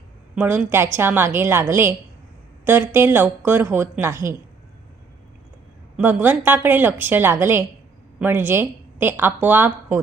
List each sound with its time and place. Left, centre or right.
0.3 s a woman's voice: centre
6.0 s a woman's voice: centre